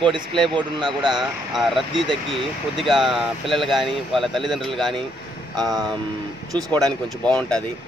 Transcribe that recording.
Display board ఉన్నా కూడా ఆ రద్దీ తగ్గి కొద్దిగా పిల్లలు కానీ వాళ్ళ తల్లిదండ్రులు కానీ చూసుకోవడానికి కొంచెం బాగుంటుంది.